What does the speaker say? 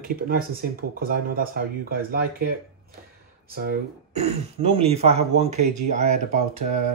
Keep it nice and simple because I know that's how you guys like it. So normally if I have 1 kg, I add about